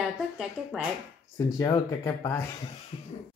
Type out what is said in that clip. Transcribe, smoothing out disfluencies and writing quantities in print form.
Chào tất cả các bạn. Xin chào các bạn.